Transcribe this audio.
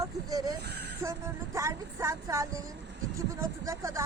Üzere kömürlü termik santrallerin 2030'a kadar.